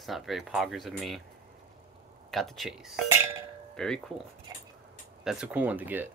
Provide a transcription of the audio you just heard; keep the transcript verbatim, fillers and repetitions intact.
It's not very poggers of me. Got the chase. Very cool. That's a cool one to get.